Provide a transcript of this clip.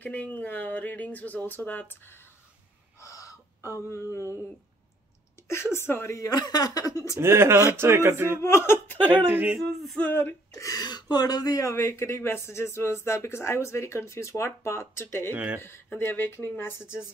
Awakening readings was also that, sorry, your hand. Yeah, no, it's okay, I was so continue. bothered. I'm so sorry. One of the awakening messages was that, because I was very confused what path to take, and the awakening messages